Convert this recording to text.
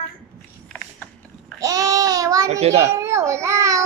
Eh, warna Okey, dah. Yellow lah.